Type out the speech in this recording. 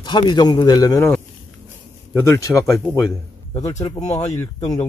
탑 이 정도 되려면은 8채 가까이 뽑아야 돼. 8채를 뽑으면 한 1등 정도.